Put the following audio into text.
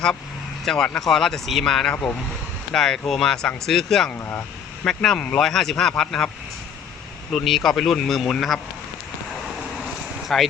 ครับ จังหวัดนครราชสีมานะครับผมได้โทรมาสั่งซื้อเครื่อง แมกนัม155 พัทนะครับ รุ่นนี้ก็เป็นรุ่นมือหมุนนะครับ ขาย